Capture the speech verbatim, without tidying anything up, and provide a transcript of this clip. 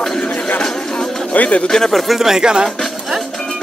Oíste, tú tienes perfil de mexicana. ¿Eh?